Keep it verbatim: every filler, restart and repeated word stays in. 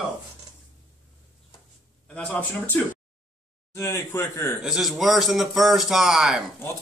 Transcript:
And that's option number two. Isn't any quicker. This is worse than the first time. Well,